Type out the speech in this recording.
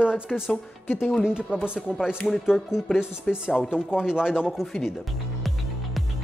Na descrição que tem o link para você comprar esse monitor com preço especial, então corre lá e dá uma conferida.